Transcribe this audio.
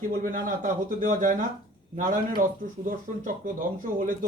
কি বলবে, না না, তা হতে দেওয়া যায় না, নারায়ণের অস্ত্র সুদর্শন চক্র ধ্বংস হলে তো।